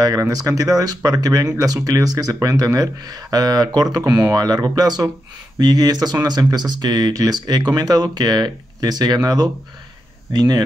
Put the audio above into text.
Grandes cantidades para que vean las utilidades que se pueden tener a corto como a largo plazo. Y estas son las empresas que les he comentado que les he ganado dinero.